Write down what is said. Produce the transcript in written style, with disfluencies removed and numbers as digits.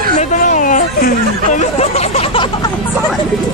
Nai tong.